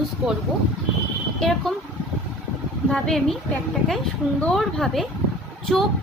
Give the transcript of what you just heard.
Use করব। এরকম ভাবে আমি প্যাকটাকে সুন্দরভাবে চোখ।